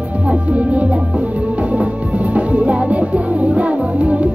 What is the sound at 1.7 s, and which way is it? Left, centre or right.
Music, right.